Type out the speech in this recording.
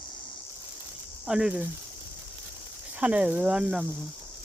아니래. 산에 외암나무.